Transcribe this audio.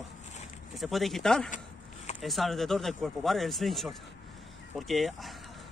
Que se puede quitar es alrededor del cuerpo, ¿vale? El slingshot. Porque.